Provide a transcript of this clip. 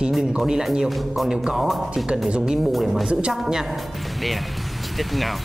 Thì đừng có đi lại nhiều, còn nếu có thì cần phải dùng gimbal để mà giữ chắc nha. Đây này, chi tiết như nào.